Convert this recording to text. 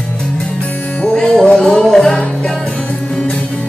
Oh, Lord, I got.